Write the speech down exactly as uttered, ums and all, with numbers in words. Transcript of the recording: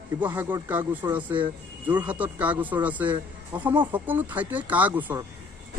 শিৱসাগৰত কা গোচৰ আছে, যোৰহাটত কা গোচৰ আছে, অসমৰ সকলো ঠাইতে কা গোচৰ।